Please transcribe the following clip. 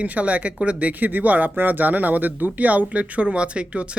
ইনশাল্লাহ এক এক করে দেখিয়ে দিব। আর আপনারা জানেন আমাদের দুটি আউটলেট শোরুম আছে, একটি হচ্ছে